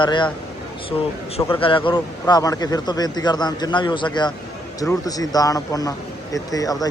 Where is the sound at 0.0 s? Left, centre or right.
Centre.